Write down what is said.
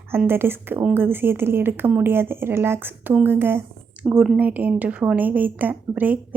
அந்த ரிஸ்க் உங்க விஷயத்தில் எடுக்க முடியாது. ரிலாக்ஸ், தூங்குங்க. குட் நைட் என்று போனை வைத்தான். பிரேக்.